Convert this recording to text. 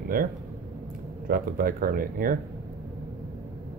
There. Drop of bicarbonate here.